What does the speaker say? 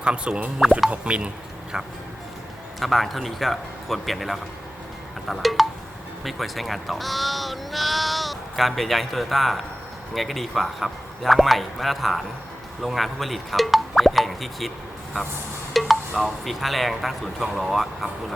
ความสูง 1.6 มิลครับ ถ้าบางเท่านี้ก็ควรเปลี่ยนได้แล้วครับ อันตราย ไม่ควรใช้งานต่อ การเปลี่ยนยางที่โตโยต้ายังไงก็ดีกว่าครับ ยางใหม่มาตรฐานโรงงานผู้ผลิตครับ ไม่แพงอย่างที่คิดครับ เราฟรีค่าแรงตั้งศูนย์ถ่วงล้อครับมูล